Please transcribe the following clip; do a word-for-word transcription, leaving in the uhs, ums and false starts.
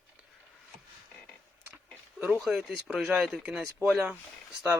Рухаєтесь, проїжджаєте в кінець поля, ставите.